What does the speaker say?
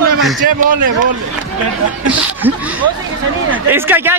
बच्चे बोले बोले। इसका क्या?